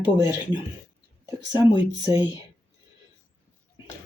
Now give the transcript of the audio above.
Поверхню. Так само і цей.